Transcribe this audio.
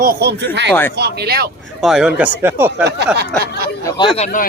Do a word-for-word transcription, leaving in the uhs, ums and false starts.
โค้งสุดท้ายของคอกนี้แล้ว ห้อยคนกระเซวกัน เดี๋ยวขอกันหน่อย